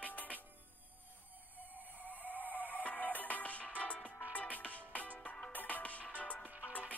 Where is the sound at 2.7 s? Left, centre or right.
Left.